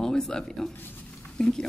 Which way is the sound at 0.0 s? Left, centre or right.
Centre.